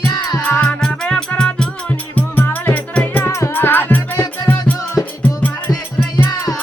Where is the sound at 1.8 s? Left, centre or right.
Left.